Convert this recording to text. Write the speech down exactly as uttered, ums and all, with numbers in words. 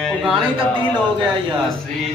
वो गाना ही तब्दील हो गया यार।